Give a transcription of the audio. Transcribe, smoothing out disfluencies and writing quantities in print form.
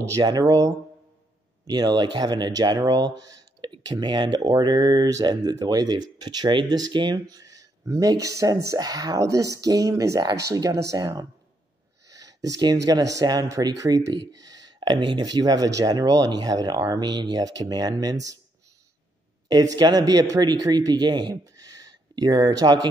General, you know, like having a general command orders and the way they've portrayed this game makes sense how this game is actually going to sound. This game's going to sound pretty creepy. I mean, if you have a general and you have an army and you have commandments, it's going to be a pretty creepy game. You're talking